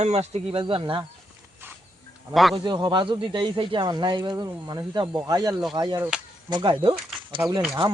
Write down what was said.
মাছ কি বাজু আর না। আমার কইছে হবা যদি এই সাইডে আমার নাই, এই বাজু মানুষ এটা বকাই আর লগাই আর মগাই দো, ওটা বলে না।